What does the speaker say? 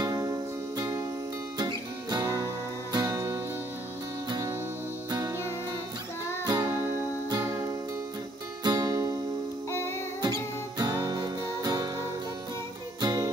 E adivinha só, ela é toda, toda, toda perfeitinha.